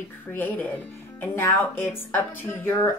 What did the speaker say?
Created, and now it's up to your